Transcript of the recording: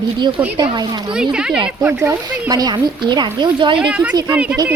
Video করতে হয় না। আর আমি এদিকে এত জল, মানে আমি এর আগেও জল দেখেছি এখান থেকে।